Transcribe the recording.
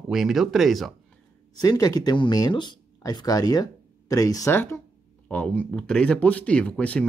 O m deu 3, ó. Sendo que aqui tem um menos, aí ficaria 3, certo? Ó, o 3 é positivo, com esse